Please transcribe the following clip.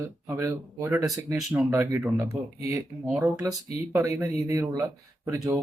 അവർ ഓരോ ഡെസിഗ്നേഷൻ ഉണ്ടാക്കിയിട്ടുണ്ട്. അപ്പോൾ ഈ more or less ഈ പറയുന്ന രീതിയിലുള്ള ഒരു ജോബ്.